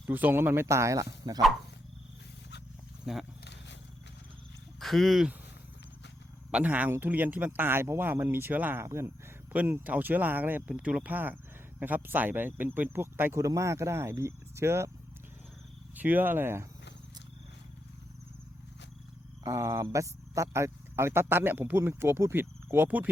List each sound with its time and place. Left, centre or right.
0.0 s speech: right
1.2 s speech: right
3.1 s speech: centre
4.8 s speech: centre
6.5 s speech: centre; by 9.1 s right
9.5 s speech: centre
13.4 s speech: right
16.0 s speech: right
19.5 s speech: right